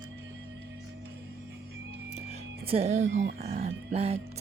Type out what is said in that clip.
เธอคงอาจแปลก